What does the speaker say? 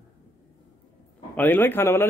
अनिल भाई खाना बना।